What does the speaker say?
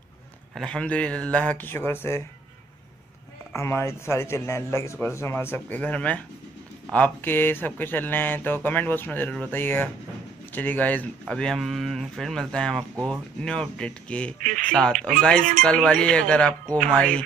अल्हम्दुलिल्लाह के शुक्र से हमारे तो सारे चल रहे हैं, अल्लाह के शुक्र से हमारे सबके घर में, आपके सबके चल रहे हैं तो कमेंट बॉक्स में ज़रूर बताइएगा। चलिए गाइस अभी हम फिर मिलते हैं हम आपको न्यू अपडेट के साथ। और गाइस कल वाली अगर आपको हमारी।